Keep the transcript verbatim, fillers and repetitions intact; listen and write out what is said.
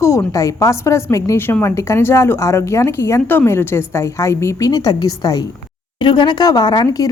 ఉంటాయి. Phosphorus, magnesium వంటి ఖనిజాలు ఆరోగ్యానికి ఎంతో మేలు చేస్తాయి. హై బీపీని తగ్గిస్తాయి. మీరు గనక వారానికి.